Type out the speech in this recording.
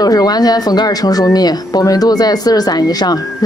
都是完全风干成熟米，饱满度在43以上。